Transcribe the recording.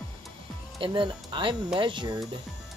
And then I measured